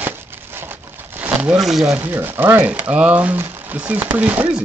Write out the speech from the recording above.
What do we got here? All right, this is pretty crazy.